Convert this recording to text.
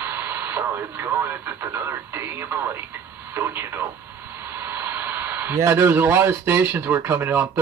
Oh, it's going. It's just another day in the light, don't you know? Yeah, there was a lot of stations were coming on.